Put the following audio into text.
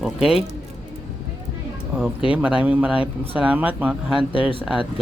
Okay? Okay, maraming maraming pong salamat mga ka-hunters at